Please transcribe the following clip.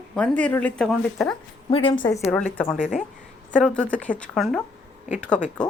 ಒಂದು ಈರುಳ್ಳಿ ತೊಗೊಂಡು ಈ ಥರ ಮೀಡಿಯಮ್ ಸೈಜ್ ಈರುಳ್ಳಿ ತೊಗೊಂಡಿರಿ. ಈ ಥರ ಉದ್ದುದ್ದಕ್ಕೆ ಹೆಚ್ಕೊಂಡು ಇಟ್ಕೋಬೇಕು.